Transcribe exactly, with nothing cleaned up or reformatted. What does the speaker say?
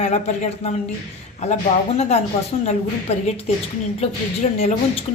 ఎలా పరిగెడుతున్నామండి? అలా బాగున్న దానికోసం నలుగురు పరిగెట్టి తెచ్చుకుని ఇంట్లో ఫ్రిడ్జ్లో నిల్వ ఉంచుకుని.